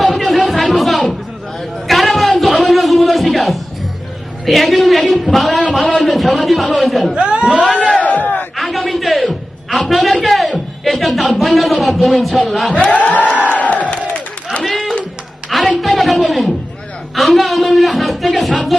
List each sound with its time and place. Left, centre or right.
0.0 s a sound: centre
4.4 s speech: centre
7.1 s speech: right
7.8 s speech: left
8.0 s battle cry: left
8.5 s a sound: centre
12.7 s crowd: left
14.6 s a sound: centre
17.2 s speech: centre